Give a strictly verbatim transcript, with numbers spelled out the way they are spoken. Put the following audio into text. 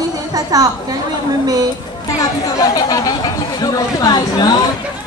စဉ်ဆယ့်ခြောက်ဂန္ထဝင်မေမေတနာပြီးဆုံးလာခဲ့ကြပြီးအစီအစဉ်တို့ပဲဖြစ်ပါတယ်ရှင်။